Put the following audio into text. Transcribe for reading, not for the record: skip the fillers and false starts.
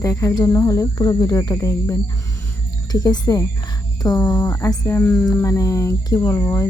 দেখার জন্য হলে পুরো ভিডিওটা দেখবেন, ঠিক আছে? তো আচ্ছা, মানে কি বলবো,